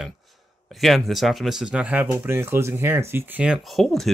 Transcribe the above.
Again, this Optimus does not have opening and closing hands. He can't hold his